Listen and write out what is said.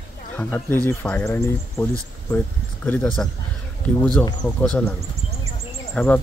हांगातली जी फायर आनी पोलीस पळय करीत आसात की उजो हो कसो लागलो ह्या बाबतीत.